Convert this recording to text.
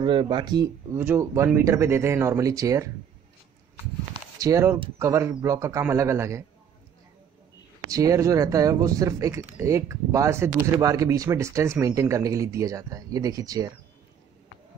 बाकी वो जो 1 मीटर पे देते हैं नॉर्मली चेयर और कवर ब्लॉक का काम अलग अलग है। चेयर जो रहता है वो सिर्फ एक बार से दूसरे बार के बीच में डिस्टेंस मेंटेन करने के लिए दिया जाता है। ये देखिए चेयर।